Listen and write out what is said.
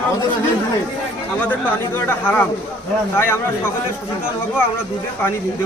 আমাদের পানি দেওয়াটা হারাম, তাই আমরা সকলে সচেতন হব, আমরা দুধে পানি।